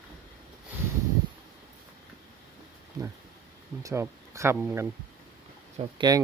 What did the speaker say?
นะ มันชอบค้ำกัน ชอบแกล้ง